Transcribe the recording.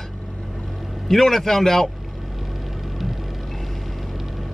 You know what I found out?